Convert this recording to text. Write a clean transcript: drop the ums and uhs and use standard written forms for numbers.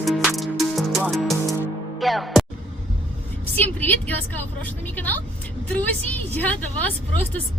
Всім привіт і ласкаво прошу на мій канал. Друзі, я до вас просто з